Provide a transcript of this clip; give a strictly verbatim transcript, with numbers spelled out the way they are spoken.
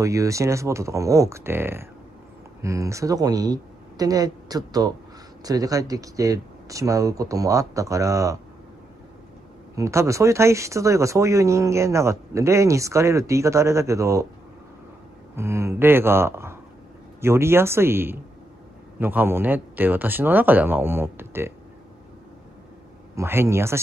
ういう心霊スポットとかも多くて、うん、そういうとこに行ってね、ちょっと連れて帰ってきてしまうこともあったから、多分そういう体質というか、そういう人間、なんか、霊に好かれるって言い方あれだけど、うん、霊が寄りやすいのかもねって私の中ではまあ思ってて。まあ変に優し